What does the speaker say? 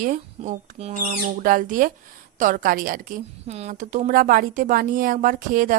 মুগ ডাল দিয়ে তরকারি আর কি। তো তোমরা বাড়িতে বানিয়ে একবার খেয়ে দেখো।